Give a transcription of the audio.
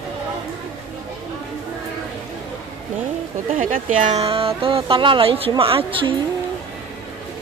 Nè, của tôi hay cái tiền tôi ta la là chỉ mà ai chi.